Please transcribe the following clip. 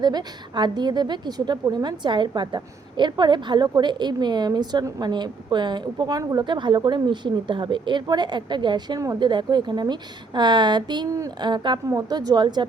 দেবে আর দিয়ে দেবে কিছুটা পরিমাণ চায়ের পাতা। এরপরে ভালো করে এই মিশ্রণ মানে উপকরণগুলোকে ভালো করে মিশিয়ে নিতে হবে। এরপরে একটা গ্যাসের মধ্যে দেখো এখানে আমি 3 কাপ মতো জল চাপ।